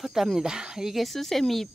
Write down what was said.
폈답니다. 이게 수세미.